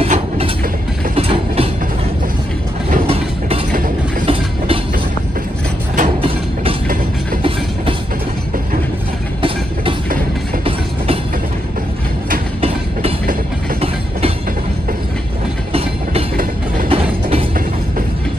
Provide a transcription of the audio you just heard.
(no speech)